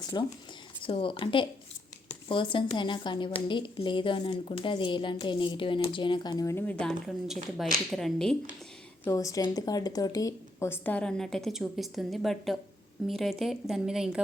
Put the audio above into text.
So అంటే persons అయినా కానివ్వండి, లేదు అని అనుకుంటే అది ఎలాంటి నెగిటివ్ ఎనర్జీ అయినా కానివ్వండి, మీరు దాంట్లో నుంచి అయితే బయటికి రండి. So strength card తోటి వస్తారు అన్నట్టయితే చూపిస్తుంది. బట్ మీరైతే దాని మీద ఇంకా.